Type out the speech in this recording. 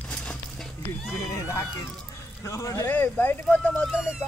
అరే బయటకు వస్తే మాత్రం.